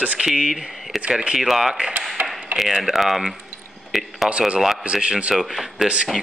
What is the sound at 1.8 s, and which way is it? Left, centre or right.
Speech, right.